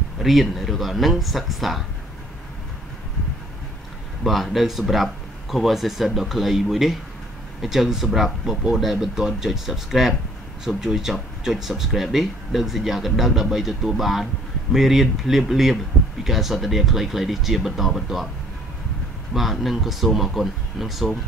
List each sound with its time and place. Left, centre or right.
0.2 s speech: centre
4.2 s speech: centre
19.3 s speech: centre